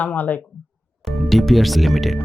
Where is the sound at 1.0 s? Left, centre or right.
Centre.